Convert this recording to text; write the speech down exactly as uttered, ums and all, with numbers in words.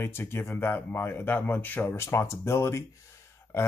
To give him that my that much uh, responsibility.